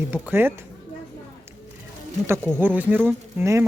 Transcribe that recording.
Букет, ну, такого розміру не.